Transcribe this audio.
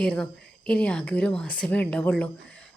ഇനി ആകെ ഒരു മാസമേ ഉണ്ടാവുള്ളൂ.